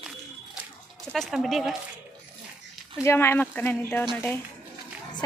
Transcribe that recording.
ᱪᱮᱛᱟᱱ ᱪᱮᱛᱟᱱ ᱵᱷᱤᱰᱤᱭᱳ ᱠᱚ᱾ ᱡᱚᱢᱟᱜ ᱮᱢ ᱠᱟᱱᱟ ᱱᱩᱭ ᱫᱚ ᱱᱚᱰᱮ᱾